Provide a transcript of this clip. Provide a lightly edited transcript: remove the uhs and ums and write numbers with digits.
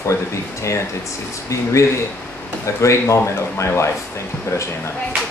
For the big tent. It's been really a great moment of my life. Thank you, Grażyna.